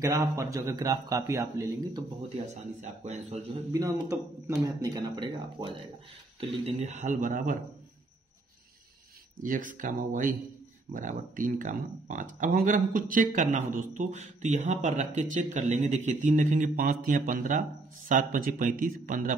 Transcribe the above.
Graph पर जो अगर ग्राफ कॉपी आप ले लेंगे तो बहुत ही आसानी से आपको आंसर जो है बिना मतलब उतना मेहनत नहीं करना पड़ेगा, आपको आ जाएगा। तो लिख देंगे हल बराबर x, y बराबर 3, 5। अब अगर हमको चेक करना हो दोस्तों तो यहाँ पर रख के चेक कर लेंगे। देखिए 3 रखेंगे, 5 3 15, 7 5 35, 15।